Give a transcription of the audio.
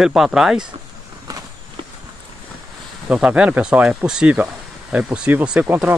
Ele para trás. Então tá vendo, pessoal? É possível. É possível você controlar.